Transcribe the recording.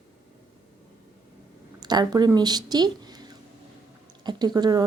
তারপরে মিষ্টি, একটি করে।